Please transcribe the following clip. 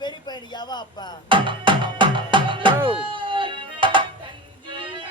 பெரிய பையனுக்கு எவ அப்பா?